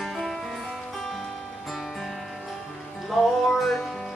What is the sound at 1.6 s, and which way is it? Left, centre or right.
Music, centre.